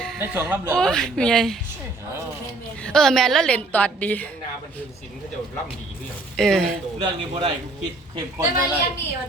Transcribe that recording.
ในช่วงรับเรื่อง โอ้ยเมียเออแม่นแล้วเล่นตอดดี นาบันเทิงศิลป์เขาจะล่ำดีคืออย่าง เออ เรื่องนี้บ่ได้กูคิดเข้มข้น แต่มา ได้ เรียนนี่มัน